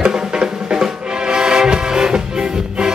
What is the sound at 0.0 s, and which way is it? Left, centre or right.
Music, centre.